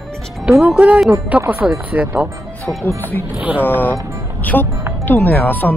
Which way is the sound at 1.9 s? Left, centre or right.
Centre.